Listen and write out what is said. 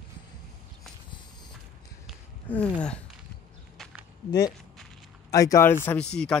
で、相変わらず寂しい感